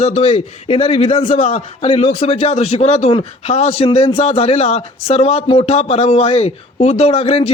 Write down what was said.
जातोय. येणारी विधानसभा आणि लोकसभेच्या दृष्टिकोनातून हा शिंदेंचा झालेला सर्वात मोठा पराभव आहे. उद्धव ठाकरेंची.